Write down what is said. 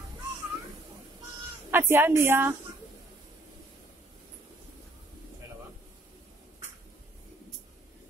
A chhia a nia.